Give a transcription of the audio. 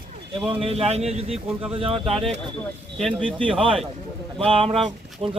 এবং এই লাইনে যদি কলকাতা যাওয়ার ডাইরেক্ট ট্রেন বৃদ্ধি হয় বা আমরা কলকাতা।